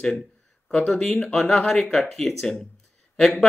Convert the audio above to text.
কতদিন অনাহারে কাটিয়েছেন। একবার।